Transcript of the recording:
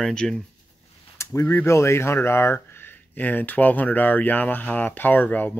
Engine. We rebuild 800R and 1200R Yamaha Powervalve